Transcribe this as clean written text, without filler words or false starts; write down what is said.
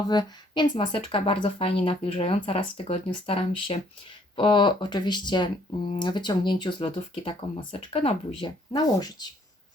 Więc maseczka bardzo fajnie nawilżająca. Raz w tygodniu staram się po oczywiście wyciągnięciu z lodówki taką maseczkę na buzię nałożyć.